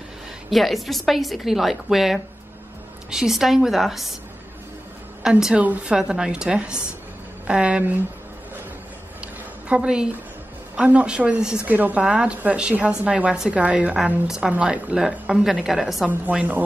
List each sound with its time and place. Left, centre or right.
0.5 s a woman's voice: centre
5.2 s a woman's voice: centre
9.7 s a woman's voice: centre
11.6 s a woman's voice: right; by 16.1 s centre
16.1 s a woman's voice: centre